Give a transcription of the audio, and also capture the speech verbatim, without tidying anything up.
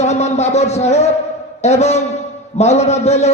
রহমান বাবর সাহেব এবং মাওলানা দেলোয়ার।